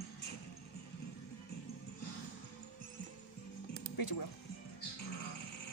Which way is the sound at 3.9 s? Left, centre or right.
Left.